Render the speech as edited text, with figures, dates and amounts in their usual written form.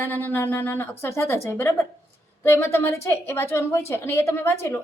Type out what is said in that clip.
નાના નાના નાના અક્ષર થતા જાય, બરાબર? તો એમાં તમારે છે એ વાંચવાનું હોય છે અને એ તમે વાંચી લો.